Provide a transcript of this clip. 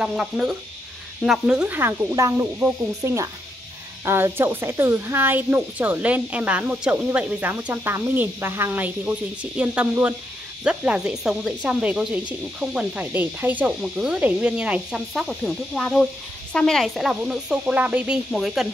Dòng ngọc nữ. Ngọc nữ hàng cũng đang nụ vô cùng xinh ạ. Chậu sẽ từ 2 nụ trở lên, em bán một chậu như vậy với giá 180.000. Và hàng này thì cô chú anh chị yên tâm luôn, rất là dễ sống dễ chăm, về cô chú anh chị cũng không cần phải để thay chậu mà cứ để nguyên như này chăm sóc và thưởng thức hoa thôi. Sang bên này sẽ là vũ nữ sô cô la baby, một cái cần.